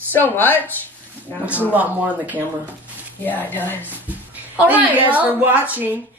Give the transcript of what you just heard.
So much. Looks a lot more on the camera. Yeah, it does. All right, thank you guys for watching.